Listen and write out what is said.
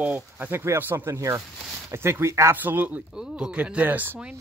I think we have something here. I think we absolutely, Ooh, look at this.